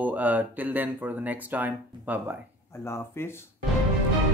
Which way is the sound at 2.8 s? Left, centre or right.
Left.